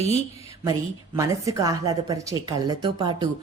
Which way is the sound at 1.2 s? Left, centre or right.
Centre.